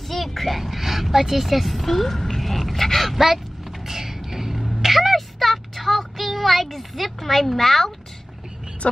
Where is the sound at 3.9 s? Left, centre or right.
Centre.